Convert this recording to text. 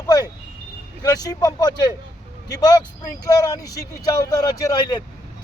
रुपये कृषी पंपाचे, ठिबक, स्प्रिंकलर आणि शेतीच्या अवजाराचे राहिलेत.